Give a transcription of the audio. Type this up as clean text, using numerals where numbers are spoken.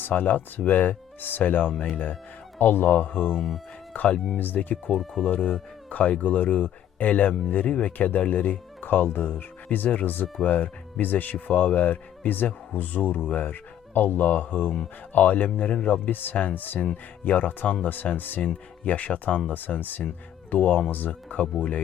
Salat ve selam eyle. Allah'ım kalbimizdeki korkuları, kaygıları, elemleri ve kederleri kaldır. Bize rızık ver, bize şifa ver, bize huzur ver. Allah'ım alemlerin Rabbi sensin, yaratan da sensin, yaşatan da sensin. Duamızı kabul eyle.